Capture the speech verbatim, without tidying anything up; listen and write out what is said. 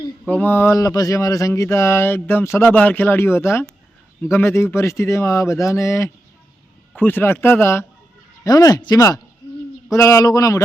કોમલ, પછી અમારે સંગીતા, એકદમ સદાબહાર ખેલાડીઓ હતા. ગમે તેવી પરિસ્થિતિમાં બધાને ખુશ રાખતા હતા, એમ ને સીમા? કોઈ દાડો આ લોકોના મોઢા.